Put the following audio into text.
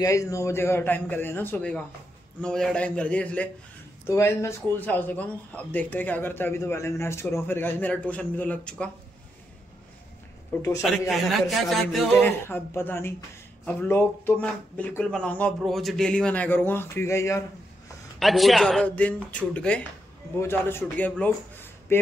Guys 9 बजे का time कर देना, सुबह का 9 बजे का टाइम कर दिया इसलिए। तो गाइस मैं स्कूल से आ चुका हूँ, अब देखते हैं क्या करते हैं। अभी तो पहले मैं रेस्ट करूँ, फिर गाइस मेरा ट्यूशन भी तो लग चुका, तो ट्यूशन भी जाना, फिर उसके बाद ही मिलते हैं। अब पता नहीं, अब व्लॉग तो मैं बिल्कुल बनाऊंगा, अब रोज डेली बनाया करूँगा, क्योंकि यार बहुत ज़्यादा दिन छूट गए, बहुत ज़्यादा छूट गए व्लॉग।